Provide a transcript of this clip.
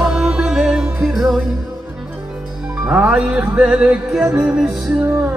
גאלדענעם קרוין, איך דערקען אים שוין.